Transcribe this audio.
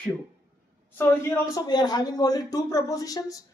Q. So here also we are having only two propositions.